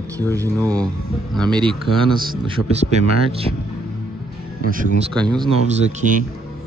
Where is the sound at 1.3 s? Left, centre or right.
Centre.